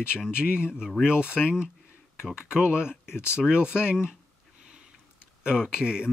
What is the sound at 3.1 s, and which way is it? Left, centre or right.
Speech, left.